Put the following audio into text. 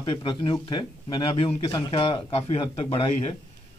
पे प्रतिनियुक्त है। मैंने अभी उनकी संख्या काफ़ी हद तक बढ़ाई है।